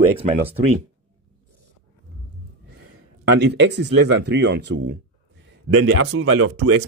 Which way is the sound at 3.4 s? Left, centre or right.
Right.